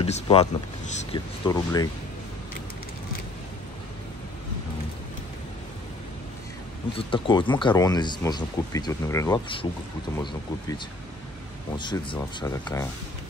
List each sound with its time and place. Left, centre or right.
0.0 s speech: centre
7.0 s speech: centre
11.8 s speech: centre